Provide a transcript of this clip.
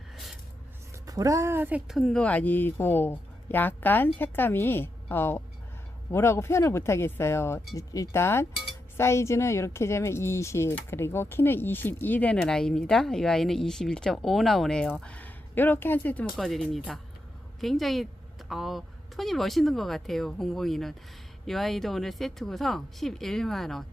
보라색 톤도 아니고 약간 색감이 뭐라고 표현을 못하겠어요. 일단 사이즈는 이렇게 되면 20, 그리고 키는 22 되는 아이입니다. 이 아이는 21.5 나오네요. 이렇게 한 세트 묶어드립니다. 굉장히 톤이 멋있는 것 같아요. 봉봉이는. 이 아이도 오늘 세트 구성 11만원.